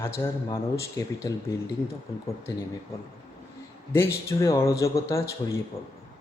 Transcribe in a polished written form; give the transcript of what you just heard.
হাজার মানুষ Capitol building দখল করতে নেমে পড়ল। দেশজুড়ে অরাজকতা ছড়িয়ে পড়ল।